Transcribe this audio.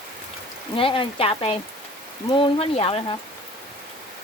เนี่ยมันจะไป มูนข้าวเหนียวนะคะ